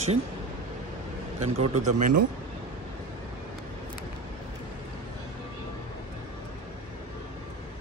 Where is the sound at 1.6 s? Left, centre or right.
Right.